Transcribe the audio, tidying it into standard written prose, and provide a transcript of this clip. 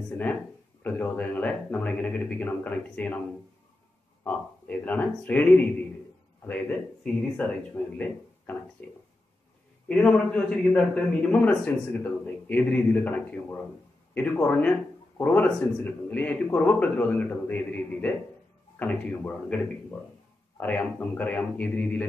റെസിസ്റ്റൻസിനെ, പ്രതിരോധങ്ങളെ നമ്മൾ എങ്ങനെ ഘടിപ്പിക്കണം, കണക്ട് ചെയ്യണം? ഏതിലാണ്? ശ്രേണി രീതിയിൽ, അതായത് സീരീസ് അറേഞ്ച്മെന്റിൽ കണക്ട് ചെയ്യണം. ഇനി നമ്മൾ ചോദിച്ചിരിക്കുന്ന അടുത്ത് മിനിമം റെസിസ്റ്റൻസ് കിട്ടുന്നത് ഏത് രീതിയിൽ കണക്ട് ചെയ്യുമ്പോഴാണ്? ഏറ്റവും കുറവ് റെസിസ്റ്റൻസ് കിട്ടുന്നത് അല്ലെങ്കിൽ ഏറ്റവും കുറവ് പ്രതിരോധം കിട്ടുന്നത് ഏത് രീതിയിൽ കണക്ട് ചെയ്യുമ്പോഴാണ്, ഘടിപ്പിക്കുമ്പോഴാണ്? നമുക്കറിയാം ഏത് രീതിയിൽ.